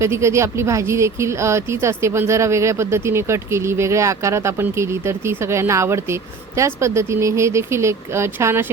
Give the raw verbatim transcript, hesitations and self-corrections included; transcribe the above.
कधी कधी आपली भाजी देखील तीच असते, पण जरा वेगळ्या पद्धतीने कट केली, वेगळ्या आकारात आपण केली तर ती सगळ्यांना आवडते. त्याच पद्धतीने हे देखील एक छान असे.